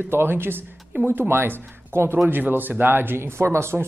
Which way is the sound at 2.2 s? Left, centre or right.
Right.